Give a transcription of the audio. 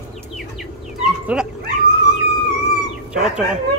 들어가. 저거.